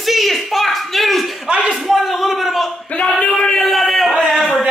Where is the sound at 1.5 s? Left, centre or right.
Right.